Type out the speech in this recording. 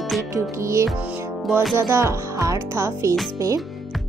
थी क्योंकि ये बहुत ज़्यादा हार्ड था फेस पे।